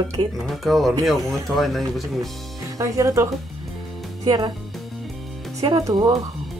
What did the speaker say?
No me he quedado dormido con esta vaina. Y pensé que me... A ver, cierra tu ojo. Cierra. Cierra tu ojo.